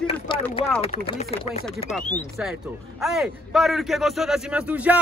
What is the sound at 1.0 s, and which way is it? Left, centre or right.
Chopping, centre.